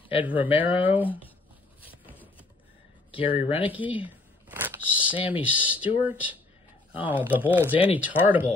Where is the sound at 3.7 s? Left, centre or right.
Centre.